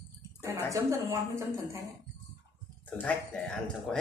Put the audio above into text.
Đây là chấm rất là ngon, cái chấm thần thánh. Thử thách để ăn xong có hết.